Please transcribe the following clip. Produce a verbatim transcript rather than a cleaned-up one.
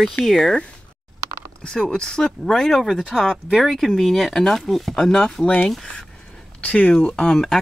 Here, so it would slip right over the top. Very convenient, enough, enough length to um,